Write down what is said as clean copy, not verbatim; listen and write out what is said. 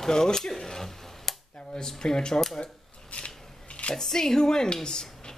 Go shoot. That was premature, but let's see who wins.